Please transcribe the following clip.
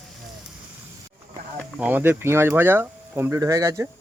আমাদের পেঁয়াজ ভাজা কমপ্লিট হয়ে গেছে।